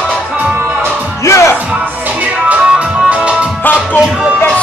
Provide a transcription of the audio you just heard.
Yeah. Hot Production.